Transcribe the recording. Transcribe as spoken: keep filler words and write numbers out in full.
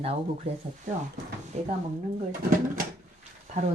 나오고 그랬었죠. 내가 먹는 것은 바로.